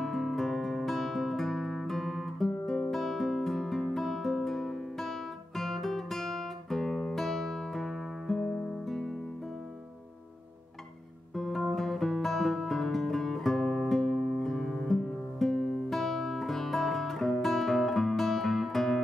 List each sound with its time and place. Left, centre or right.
0.0 s guitar: centre
11.3 s music: centre